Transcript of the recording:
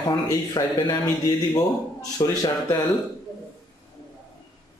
এখন এই ফ্রাই প্যানে আমি দিয়ে দিব সরিষার তেল।